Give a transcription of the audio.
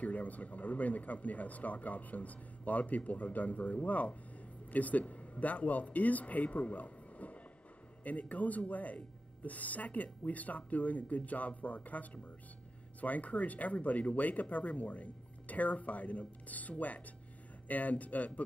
Here at Amazon.com, everybody in the company has stock options. A lot of people have done very well. Is that that wealth is paper wealth, and it goes away the second we stop doing a good job for our customers. So I encourage everybody to wake up every morning terrified in a sweat, and but